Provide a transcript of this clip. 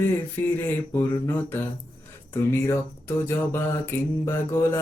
ফিরে পূর্ণতা। তুমি রক্ত জবা কিংবা গোলাপ।